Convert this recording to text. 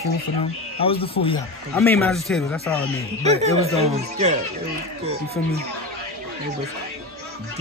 Food for them. How was the food? Yeah, I made mashed potatoes. That's all I made. But it was good. It was good. You feel me? It was.